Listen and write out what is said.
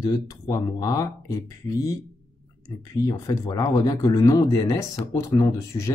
De 3 mois. Et puis, en fait, voilà, on voit bien que le nom DNS, autre nom de sujet,